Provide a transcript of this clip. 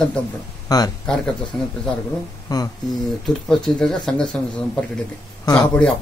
ಅಂತ ಒಬ್ರು ಕಾರ್ಯಕರ್ತ, ಸಂಘದ ಪ್ರಚಾರಕರು. ಈ ತುರ್ತು ಪರಿಸ್ಥಿತಿಯಾಗ ಸಂಘ ಸಂಪರ್ಕ ಇಡಕ್ಕೆ ಚಹಾ ಪುಡಿ.